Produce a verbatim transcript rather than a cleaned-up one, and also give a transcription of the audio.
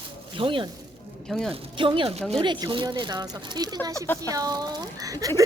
경연. 경연. 경연. 경연 노래 경연에 나와서 일 등 하십시오.